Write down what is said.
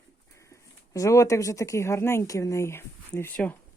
Животик вже такий гарненький в неї. І все.